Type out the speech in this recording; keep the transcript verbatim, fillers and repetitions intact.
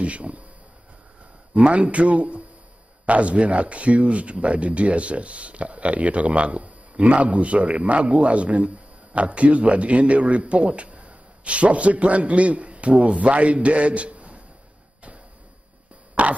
Mantu has been accused by the D S S. Uh, uh, you're talking Magu. Magu, sorry. Magu has been accused by the, in a report subsequently provided.